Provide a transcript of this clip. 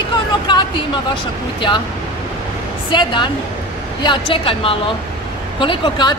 Koliko ono kati ima vaša kuća? 7? Ja, čekaj malo. Koliko kati?